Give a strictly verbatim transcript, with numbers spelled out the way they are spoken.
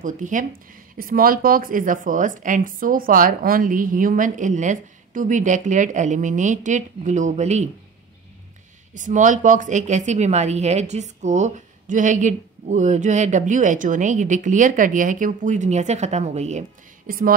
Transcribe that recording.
होती है। Smallpox is the first and so far only human illness to be declared eliminated globally. Small pox एक ऐसी बीमारी है जिसको जो है ये जो है W H O ने ये डिक्लेयर कर दिया है कि वो पूरी दुनिया से ख़त्म हो गई है। स्मॉल।